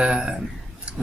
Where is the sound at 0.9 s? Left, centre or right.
Right.